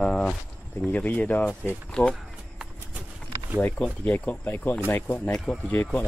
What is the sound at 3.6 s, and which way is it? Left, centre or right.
Speech, left.